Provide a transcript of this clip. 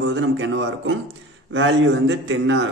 போது நமக்கு என்னவா இருக்கும்? வேல்யூ வந்து 10ஆக.